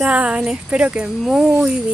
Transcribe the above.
Están? Espero que muy